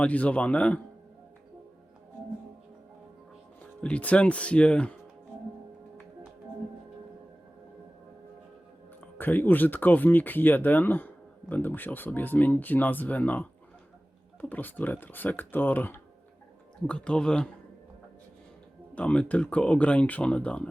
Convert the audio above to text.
Analizowane. Licencje. Ok, użytkownik 1. Będę musiał sobie zmienić nazwę na po prostu retrosektor. Gotowe. Damy tylko ograniczone dane.